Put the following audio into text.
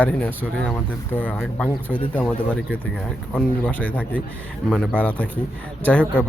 বাড়ি না, সরি, আমাদের তো সৌদিতে আমাদের বাড়ি কে থেকে অন্যের বাসায় থাকি, মানে ভাড়া থাকি। যাই হোক।